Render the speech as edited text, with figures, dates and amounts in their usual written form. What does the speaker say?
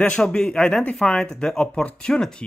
There shall be identified the opportunity.